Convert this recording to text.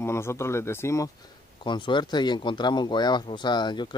Como nosotros les decimos, con suerte y encontramos guayabas rosadas. Yo creo.